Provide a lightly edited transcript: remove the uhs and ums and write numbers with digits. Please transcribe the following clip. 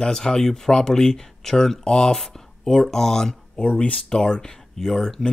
That's how you properly turn off or on or restart your